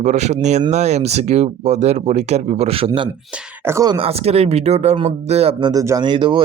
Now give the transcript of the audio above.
Preparation নিয়েন না, MCQ পদের পরীক্ষার প্রিপারেশন নেন। এখন আজকের এই ভিডিওটার মধ্যে আপনাদের জানিয়ে দেবো।